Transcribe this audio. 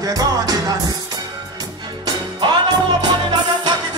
You're gone in. All the money that them pocket.